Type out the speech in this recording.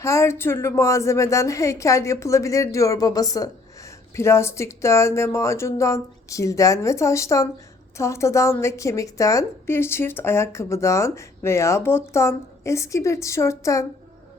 Her türlü malzemeden heykel yapılabilir diyor babası. Plastikten ve macundan, kilden ve taştan, tahtadan ve kemikten, bir çift ayakkabıdan veya bottan, eski bir tişörtten.